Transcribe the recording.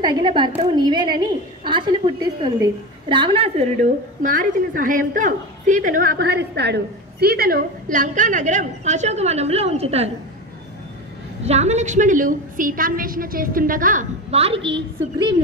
తగిన భర్తవు నీవేనని ఆశలు పుట్టిస్తుంది. రావణాసురుడు మారీచుని సహాయంతో సీతను అపహరిస్తాడు. సీతను లంకా నగరం అశోకవనంలో ఉంచుతారు. రామలక్ష్మణులు సీతాన్వేషణ చేస్తుండగా వారికి సుగ్రీవుని